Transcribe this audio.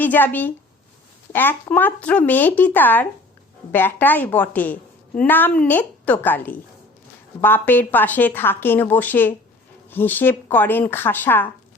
যাবি। একমাত্র মেয়েটি তার বেটাই বটে, নাম নেত্যকালী। বাপের পাশে থাকেন বসে, হিসেব করেন খাসা।